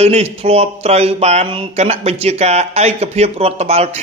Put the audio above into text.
នេះធ្លាប់ត្រូវបានគណៈបញ្ជាការឯកភាពរដ្ឋបាល។